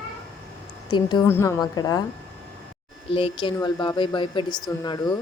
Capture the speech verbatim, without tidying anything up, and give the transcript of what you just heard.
తింటూ ఉన్నాం అక్కడ. లేఖ్యను వాళ్ళ బాబాయ్ భయపెట్టిస్తున్నాడు.